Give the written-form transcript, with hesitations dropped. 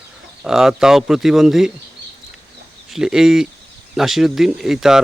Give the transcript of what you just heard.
তাও প্রতিবন্ধী। আসলে এই নাসিরউদ্দিন, এই তার।